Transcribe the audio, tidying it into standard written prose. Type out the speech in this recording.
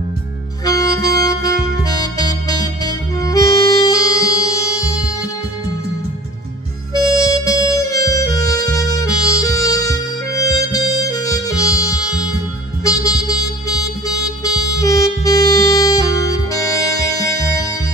(no speech)